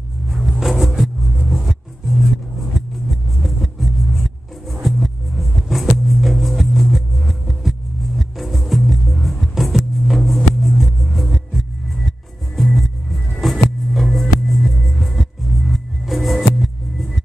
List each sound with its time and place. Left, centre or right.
0.4 s music: centre
0.7 s vehicle: centre
4.8 s music: centre